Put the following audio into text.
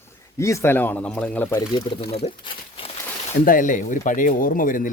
ഈ സ്ഥലമാണ് നമ്മൾ നിങ്ങളെ പരിചയപ്പെടുത്തുന്നത്. എന്തായല്ലേ ഒരു പഴയ ഓർമ്മ വരുന്നില്ല.